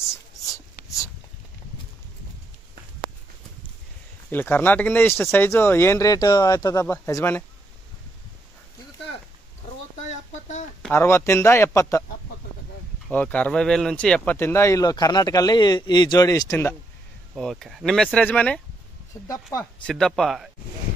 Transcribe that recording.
ಇಲ್ಲಿ ಕರ್ನಾಟಕದಿಂದ ಇಷ್ಟು ಸೈಜು ಏನು ರೇಟ್ ಆಯ್ತದಬ್ಬ ಯಜಮಾನಿ? 60ರಿಂದ 70. ಓಕೆ, 60,000 నుంచి 70 ಇಲ್ಲಿ ಕರ್ನಾಟಕಲ್ಲಿ ಈ ಜೋಡಿ ಇಷ್ಟಿಂದ. ಓಕೆ, ನಿಮ್ಮ ಹೆಸರು ಯಜಮಾನಿ? ಸಿದ್ದಪ್ಪ. ಸಿದ್ದಪ್ಪ.